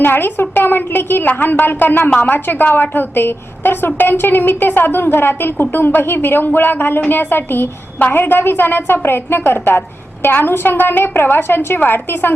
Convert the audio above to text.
उन्हाळी सुट्ट्या म्हटले की लहान बालकांना मामाचे गाव आठवते, तर सुट्ट्यांचे निमित्त साधून घरातील कुटुंबही विरंगुळा घालवण्यासाठी बाहेरगावी जाण्याचा प्रयत्न करतात. त्या अनुषंगाने प्रवाशांची वाढती संख्या.